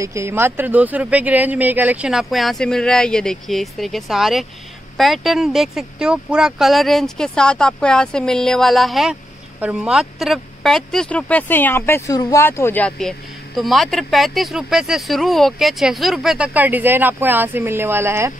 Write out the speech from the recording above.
देखिए मात्र 200 रुपए की रेंज में ये कलेक्शन आपको यहाँ से मिल रहा है। ये देखिए इस तरीके सारे पैटर्न देख सकते हो, पूरा कलर रेंज के साथ आपको यहाँ से मिलने वाला है। और मात्र 35 रुपए से यहाँ पे शुरुआत हो जाती है। तो मात्र 35 रुपए से शुरू होके 600 रुपए तक का डिजाइन आपको यहाँ से मिलने वाला है।